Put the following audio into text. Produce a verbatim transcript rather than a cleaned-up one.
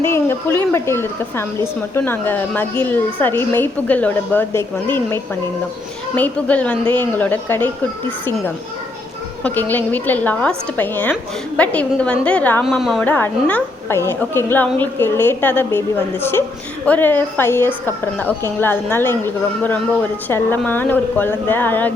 வந்து எங்கள் புளியம்பட்டியில் இருக்க ஃபேமிலிஸ் மட்டும் நாங்கள் மகிழ் சாரி மெய்ப்புகழோட பர்த்டேக்கு வந்து இன்வைட் பண்ணியிருந்தோம். மெய்ப்புகழ் வந்து எங்களோட கடைக்குட்டி சிங்கம், ஓகேங்களா? எங்கள் வீட்டில் லாஸ்ட் பையன். பட் இவங்க வந்து ராமாமாவோட அண்ணா பையன், ஓகேங்களா? அவங்களுக்கு லேட்டாக தான் பேபி வந்துச்சு, ஒரு ஃபைவ் இயர்ஸ்க்கு அப்புறம் தான், ஓகேங்களா? அதனால எங்களுக்கு ரொம்ப ரொம்ப ஒரு செல்லமான ஒரு குழந்த, அழகாக.